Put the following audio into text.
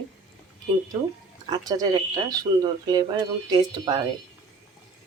কিন্তু আচারের একটা সুন্দর ফ্লেভার এবং টেস্ট বাড়ে।